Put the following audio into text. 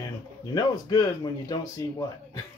And you know it's good when you don't see what.